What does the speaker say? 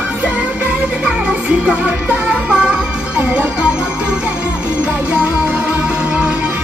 全て正しいことを選ばなくていいんだよ。